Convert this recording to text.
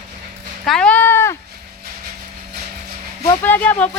काय वा, भोपळा घ्या भोपळा.